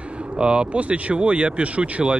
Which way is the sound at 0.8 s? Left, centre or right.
Right.